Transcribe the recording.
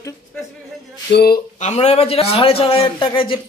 তো আমরা এবার যেটা 4,500 টাকায় যে।